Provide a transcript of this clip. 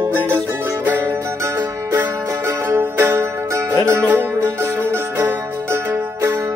Racehorse run. Let an old racehorse run.